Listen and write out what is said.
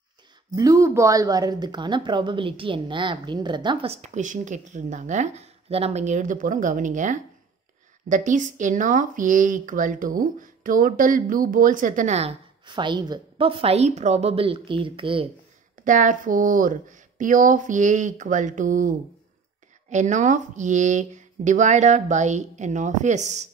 Blue பால் வர்றதுக்கான probability என்ன அப்படின்றது தான் ஃபஸ்ட் கொஷின் கேட்டுருந்தாங்க. அதை நம்ம இங்கே எழுத போகிறோம், கவனிங்க. That is n of A equal to total blue balls எத்தனை? ஃபைவ். இப்போ ஃபைவ் ப்ராபபிள் இருக்குது. Therefore P of A equal to n of A divided by n of S.